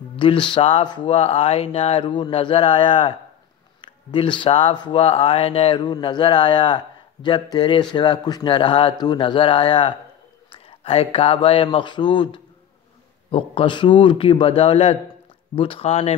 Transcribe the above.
दिल साफ हुआ आईना रू नज़र आया, दिल साफ हुआ आईना रू नज़र आया, जब तेरे सिवा कुछ न रहा तू नज़र आया। ऐ काबा मकसूद वो कसूर की बदौलत, बुतखाने।